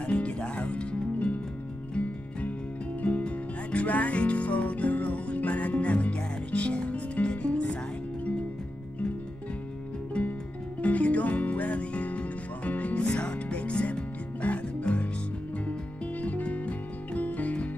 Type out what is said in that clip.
To get out. I tried for the rose, but I never got a chance to get inside. If you don't wear the uniform, it's hard to be accepted by the birds.